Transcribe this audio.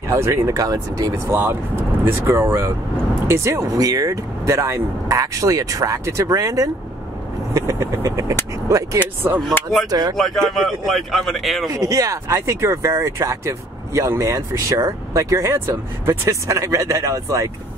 I was reading the comments in David's vlog. This girl wrote, "Is it weird that I'm actually attracted to Brandon? Like you're some monster. Like I'm an animal. Yeah, I think you're a very attractive young man for sure. Like you're handsome. But just when I read that, I was like,